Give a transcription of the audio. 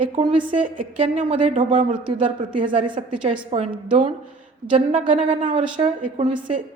1991मध्ये ढोबळ मृत्यूदर प्रति हजारी 47.2. जनगणना वर्ष 1900.